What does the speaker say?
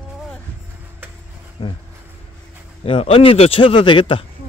야, 언니도 쳐도 되겠다.